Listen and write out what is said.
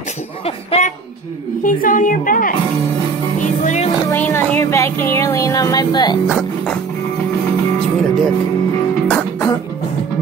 He's on your back. He's literally laying on your back and you're laying on my butt. It's being a dick.